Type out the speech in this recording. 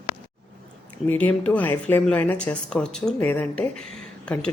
Medium to high ఫ్లేమ్లో అయినా చేసుకోవచ్చు, లేదంటే కంటిన్యూ.